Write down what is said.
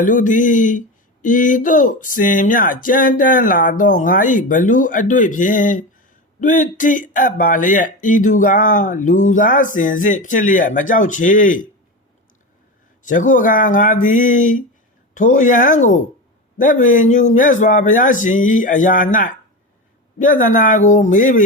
လူသည် ဤသို့စင်မျှကြမ်းတမ်းလာသော ငါ၏ဘီလူးအတွေ့ဖြင့် တွေ့ထိအပ်ပါလျက် ဤသူကား လူသားစင်စစ်ဖြစ်လျက် မကြောက်ချေ။ ယခုအခါ ငါသည် ထိုရဟန်းကို သဗ္ဗညုမြတ်စွာဘုရားရှင်၏အရာ၌ ပြဿနာကိုမေးပေ။